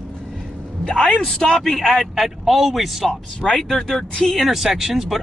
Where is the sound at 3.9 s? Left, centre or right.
Left.